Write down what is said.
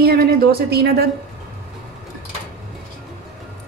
है मैंने 2 से 3 अदद।